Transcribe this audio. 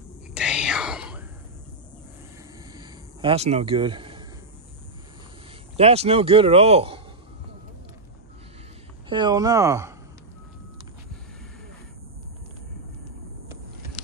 Damn. That's no good. That's no good at all. Hell no.